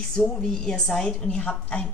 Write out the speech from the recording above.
So, wie ihr seid, und ihr habt ein